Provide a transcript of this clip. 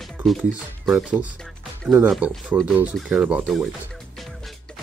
cookies, pretzels, and an apple for those who care about the weight.